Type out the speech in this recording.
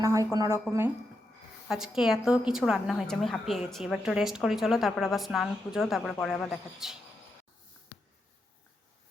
হয় কোনো রকমে। আজকে এত কিছু রান্না হয়েছে, আমি হাঁপিয়ে গেছি। এবার একটু রেস্ট করি চলো, তারপর আবার স্নান পুজো, তারপরে পরে আবার দেখাচ্ছি।